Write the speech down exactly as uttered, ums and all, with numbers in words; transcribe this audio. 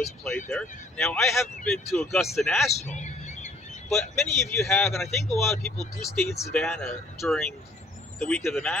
Was played there. Now, I haven't been to Augusta National, but many of you have, and I think a lot of people do stay in Savannah during the week of the Masters.